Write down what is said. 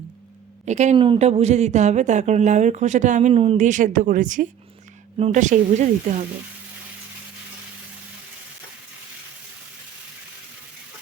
এখানে নুনটা বুঝে দিতে হবে, তার কারণ লাউয়ের খোসাটা আমি নুন দিয়ে সেদ্ধ করেছি, নুনটা সেই বুঝে দিতে হবে।